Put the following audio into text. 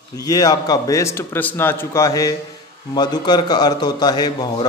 ये आपका बेस्ट प्रश्न आ चुका है। मधुकर का अर्थ होता है भंवरा।